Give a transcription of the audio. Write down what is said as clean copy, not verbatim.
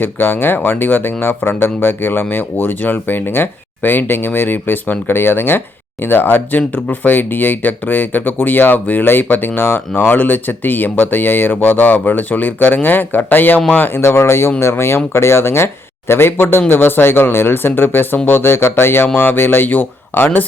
இருக்காங்க. வண்டி பார்த்தீங்கன்னா front and back எல்லாமே ஒரிஜினல் பெயிண்ட்டுங்க. பெயிண்ட் எங்கேயுமே ரீப்ளேஸ்மெண்ட் கிடையாதுங்க. இந்த அர்ஜுன் 555 DI tractor கேட்கக்கூடிய விலை பார்த்தீங்கன்னா 4,85,000 ரூபாய் தான் விலை சொல்லியிருக்காருங்க. கட்டாயமாக இந்த விலையும் நிர்ணயம் கிடையாதுங்க. தேவைப்படும் விவசாயிகள் நேரில் சென்று பேசும்போது கட்டாயமாக விலையும்.